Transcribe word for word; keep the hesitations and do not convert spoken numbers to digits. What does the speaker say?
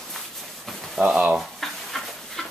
Uh-oh.